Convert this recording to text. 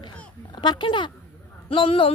പറക്കണ്ട. ഒന്ന്.